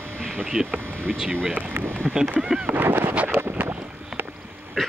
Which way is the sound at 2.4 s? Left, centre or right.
Centre.